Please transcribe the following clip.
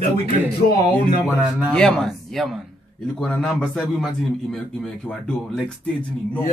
That we can draw our own numbers. Ilikuwa na numbers. Yeah man, yeah man. Ilikuwa na namba. Sasa hebu imagine imewekewa do, like stage ni no.